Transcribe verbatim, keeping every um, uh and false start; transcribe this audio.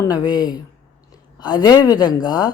ఉన్నవే. అదేవిధంగా.